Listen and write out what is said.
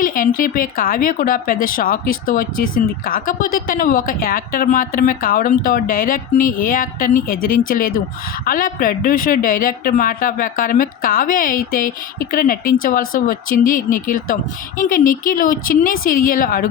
ఎంట్రీపై కావ్య కూడా పెద్ద షాక్ ఇస్తూ వచ్చేసింది. కాకపోతే తను ఒక యాక్టర్ మాత్రమే కావడంతో డైరెక్ట్ని ఏ యాక్టర్ని ఎదిరించలేదు. అలా ప్రొడ్యూసర్ డైరెక్టర్ మాట ప్రకారమే కావ్య అయితే ఇక్కడ నటించవలసి వచ్చింది నిఖిల్తో. ఇంకా నిఖిల్ చిన్ని సీరియల్ అడుగు.